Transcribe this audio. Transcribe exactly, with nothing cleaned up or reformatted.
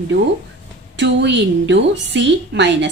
Into two into C minus.